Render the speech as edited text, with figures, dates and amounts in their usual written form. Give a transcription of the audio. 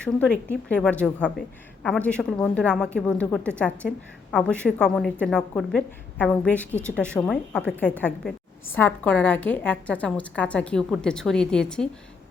সুন্দর একটি ফ্লেভার যোগ হবে। আমার যে সকল বন্ধুরা আমাকে বন্ধু করতে চাচ্ছেন অবশ্যই কমিউনিটিতে নক করবেন এবং বেশ কিছুটা সময় অপেক্ষায় থাকবেন। সার্ভ করার আগে 1 চা চামচ কাঁচা ঘি উপর দিয়ে ছড়িয়ে দিয়েছি।